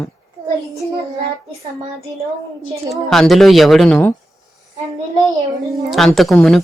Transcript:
తొలిచిన రాతి సమాధిలో ఉంచెను. అందులో ఎవడును అందులో ఎవడును అంతకు.